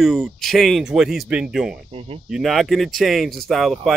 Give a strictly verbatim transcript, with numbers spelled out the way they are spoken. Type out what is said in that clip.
Change what he's been doing. Mm-hmm. You're not going to change the style of fight.